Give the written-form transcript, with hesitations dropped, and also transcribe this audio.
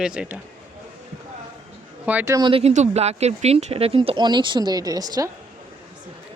এটা হোয়াইটের মধ্যে কিন্তু ব্ল্যাকের প্রিন্ট, এটা কিন্তু অনেক সুন্দর এই ড্রেসটা।